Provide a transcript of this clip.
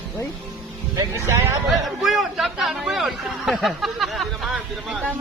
Uy. May Bisaya mo. Ano ba yun? Sabi ano ba yun? Tinamaan, tinamaan.